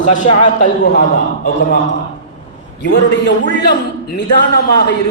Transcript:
ஹஷஅ கல்பு ஹாதா அவ் கமா கால். இவருடைய உள்ளம் நிதானமாக.